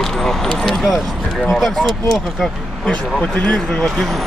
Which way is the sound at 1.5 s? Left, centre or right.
Centre.